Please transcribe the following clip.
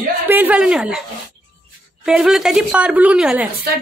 पेल fellow नहीं आला, पेल fellow तेजी पार ब्लू नहीं आला।